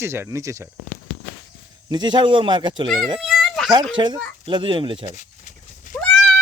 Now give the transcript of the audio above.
নিচে ছাড়, নিচে ছাড়, নিচে ছাড়, ওর মায়ের কাছে চলে যাবে। দেখ, ছাড়, ছেড়ে দে, দুজনে মিলে ছাড়।